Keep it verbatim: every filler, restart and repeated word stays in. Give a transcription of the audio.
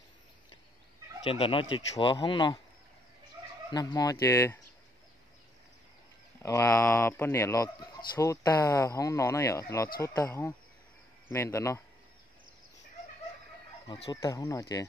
Trên đó nó chỉ chúa không nó năm mò chỉ và bên này lo số ta không nó nó vậy lo số ta không mình đó nó lo số ta không nó chỉ.